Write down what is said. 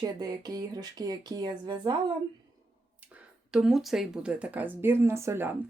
Ще деякі іграшки, які я зв'язала. Тому це і буде така збірна солянка.